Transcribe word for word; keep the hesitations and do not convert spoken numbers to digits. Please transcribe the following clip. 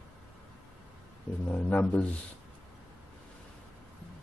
There's no numbers.